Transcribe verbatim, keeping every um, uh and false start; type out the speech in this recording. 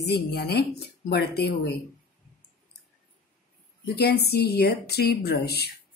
यानी बढ़ते हुए. You can see here three brush.